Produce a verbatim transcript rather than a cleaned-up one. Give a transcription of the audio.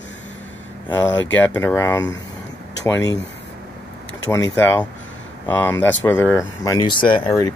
Uh, gapping around twenty, twenty thou. Um, that's where they're my new set. I already